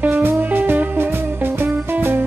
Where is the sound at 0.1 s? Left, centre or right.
Right.